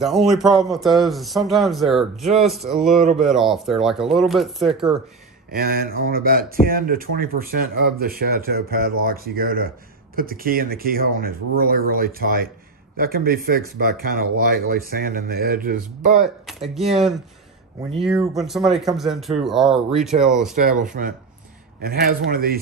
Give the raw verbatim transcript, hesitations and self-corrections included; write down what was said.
The only problem with those is sometimes they're just a little bit off. They're like a little bit thicker, and on about ten to twenty percent of the Chateau padlocks, you go to put the key in the keyhole and it's really, really tight. That can be fixed by kind of lightly sanding the edges. But again, when you when somebody comes into our retail establishment and has one of these